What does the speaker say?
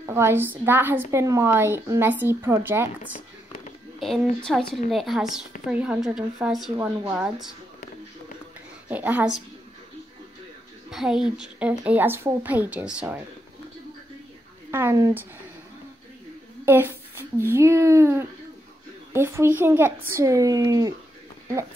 Guys, that has been my messy project. In total, it has 331 words. It has 4 pages, sorry. And if we can get to, let's